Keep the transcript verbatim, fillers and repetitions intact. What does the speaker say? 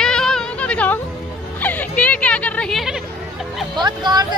को दिखाओ कि ये क्या कर रही है। बहुत गौर से।